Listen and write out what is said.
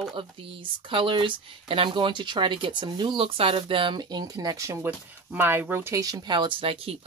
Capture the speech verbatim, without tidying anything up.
Of these colors, and I'm going to try to get some new looks out of them in connection with my rotation palettes that I keep.